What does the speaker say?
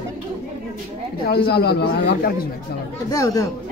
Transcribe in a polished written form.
আলু আলু আলু আর কিছু না। দাও দাও।